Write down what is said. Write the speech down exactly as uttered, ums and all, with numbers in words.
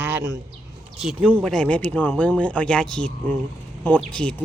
ฉีดยุงบ่ได้แม่พี่น้องเบิ่งเบิ่งเอายาฉีดมดฉีด